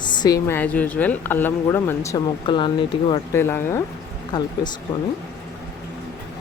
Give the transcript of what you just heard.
Same as usual అల్లం కూడా మంచిగా ముక్కలు అన్నిటికీ పట్టేలాగా కలిపేసుకొని.